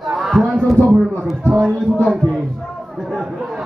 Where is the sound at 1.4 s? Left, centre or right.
Right.